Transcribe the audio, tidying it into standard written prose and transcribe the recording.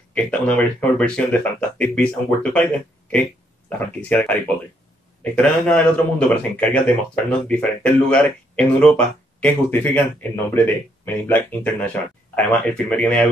Que esta es una mejor versión de Fantastic Beasts and Where to Find Them que la franquicia de Harry Potter. La historia no es nada del otro mundo, pero se encarga de mostrarnos diferentes lugares en Europa que justifican el nombre de Men in Black International. Además, el filme tiene algo